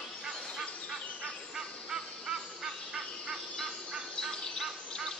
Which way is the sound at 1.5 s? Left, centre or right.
Centre.